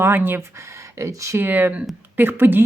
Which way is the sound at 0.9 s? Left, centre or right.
Right.